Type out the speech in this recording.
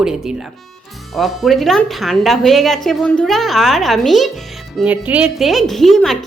করে দিলাম, অফ করে দিলাম। ঠান্ডা হয়ে গেছে বন্ধুরা। আর আমি ট্রেতে ঘি মাখিয়ে।